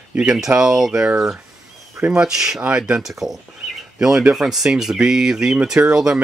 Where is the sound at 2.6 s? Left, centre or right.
Right.